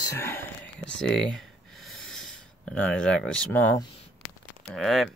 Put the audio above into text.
You can see they're not exactly small. Alright.